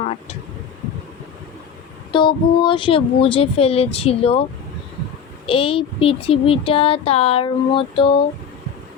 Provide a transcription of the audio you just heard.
তবুও সে বুঝে ফেলেছিল, এই পৃথিবীটা তার মতো।